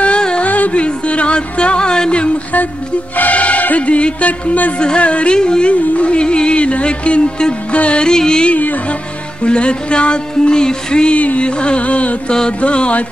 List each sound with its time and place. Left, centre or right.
0.4 s music: left
3.2 s music: left
4.7 s music: left
8.0 s music: centre
11.1 s music: left
12.3 s music: left